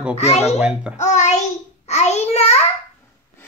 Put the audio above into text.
Copia la cuenta. O ahí, ahí no.